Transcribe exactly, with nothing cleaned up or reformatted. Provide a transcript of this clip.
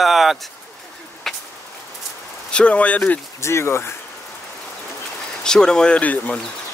Show them how you do it, Diego. Show them how you do it, man.